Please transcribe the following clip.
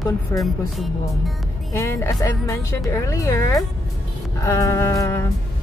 Confirm ko subong. And as I've mentioned earlier,